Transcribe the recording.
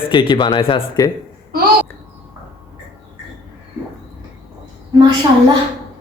কে কি বানাইছে আজকে? মাশাআল্লাহ।